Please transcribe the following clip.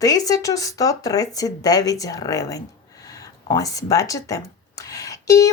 1139 гривень. Ось, бачите? І